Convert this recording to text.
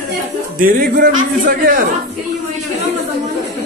धेरै कुरा मिल्छ क्या यार।